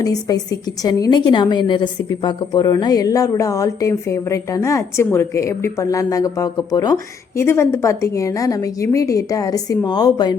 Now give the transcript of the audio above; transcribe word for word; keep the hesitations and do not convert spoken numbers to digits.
Spicy kitchen. இன்றைக்கி நாம் என்ன ரெசிபி பார்க்க போகிறோம்னா, எல்லாரோட ஆல் டைம் ஃபேவரட்டான அச்சு முறுக்கு எப்படி பண்ணலான்னு தாங்க பார்க்க போகிறோம். இது வந்து பார்த்திங்கன்னா நம்ம இமீடியட்டாக அரிசி மாவு பயன்.